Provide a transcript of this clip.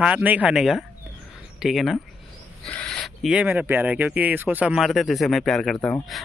हाथ नहीं खाने का, ठीक है ना। ये मेरा प्यार है, क्योंकि इसको सब मारते तो इसे मैं प्यार करता हूँ।